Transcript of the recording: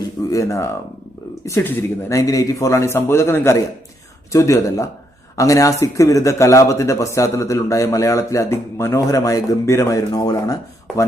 പിന്നെ ശിക്ഷിച്ചിരിക്കുന്നത്. 1984 ഈ സംഭവം. ഇതൊക്കെ നിങ്ങൾക്കറിയാം. ചോദ്യം അതല്ല. അങ്ങനെ ആ സിഖ് വിരുദ്ധ കലാപത്തിന്റെ പശ്ചാത്തലത്തിൽ ഉണ്ടായ മലയാളത്തിലെ അതിമനോഹരമായ ഗംഭീരമായ ഒരു നോവലാണ്.